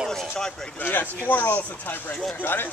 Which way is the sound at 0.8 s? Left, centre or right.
Left.